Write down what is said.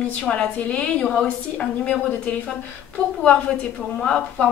Émission à la télé. Il y aura aussi un numéro de téléphone pour pouvoir voter pour moi, pouvoir